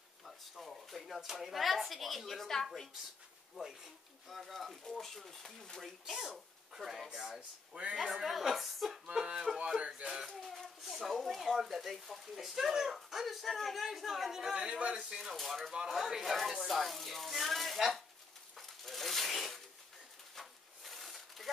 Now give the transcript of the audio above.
Like stars. But you know what's funny about that? What else did you get in your He literally stocking? rapes, like, I got people. Horses. He rapes Ew. criminals. Bad guys. Where That's gross. my water go? So hard that they fucking I still enjoy it. don't understand how Daddy's not in the Has anybody seen a water bottle? I become his sidekick. No. Yeah. Relationship.